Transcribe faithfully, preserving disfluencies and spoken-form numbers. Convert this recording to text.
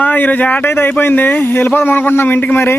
ఈరోజు ఆట అయితే అయిపోయింది, వెళ్ళిపోదాం అనుకుంటున్నాం ఇంటికి మరి.